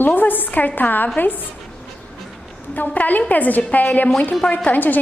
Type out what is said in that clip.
Luvas descartáveis. Então, para limpeza de pele é muito importante a